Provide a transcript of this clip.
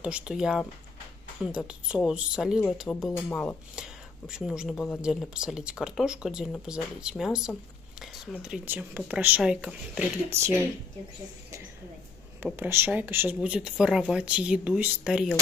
То, что я вот этот соус солила, этого было мало. В общем, нужно было отдельно посолить картошку, отдельно посолить мясо. Смотрите, попрошайка прилетел. Попрошайка сейчас будет воровать еду из тарелки.